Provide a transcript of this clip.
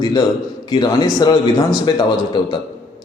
दिलं की राणे सरळ विधानसभेत आवाज उठवतात.